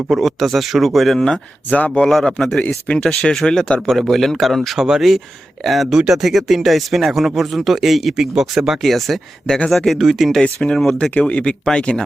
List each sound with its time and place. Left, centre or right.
0.1 s speech: centre
2.6 s speech: centre
3.0 s speech: centre
10.4 s speech: centre